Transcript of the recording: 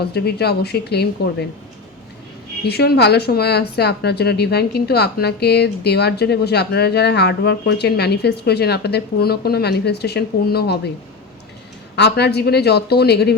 পজিটিভিটিটা অবশ্যই ক্লেম করবেন। ভীষণ ভালো সময় আসছে আপনার জন্য। ডিভাইন কিন্তু আপনাকে দেওয়ার জন্য বসে। আপনারা যারা হার্ডওয়ার্ক করেছেন, ম্যানিফেস্ট করেছেন, আপনাদের পুরনো কোনো ম্যানিফেস্টেশন পূর্ণ হবে। আপনার জীবনে যত নেগেটিভ